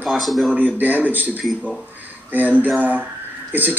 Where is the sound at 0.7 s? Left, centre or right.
Right.